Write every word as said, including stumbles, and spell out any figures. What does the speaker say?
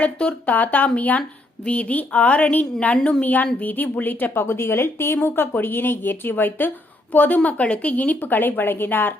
ஆலத்தூர் தாத்தா மியான் வீதி, ஆரணி நன்னு மியான் வீதி உள்ளிட்ட பகுதிகளில் திமுக கொடியினை ஏற்றி வைத்து பொதுமக்களுக்கு இனிப்புகளை வழங்கினார்.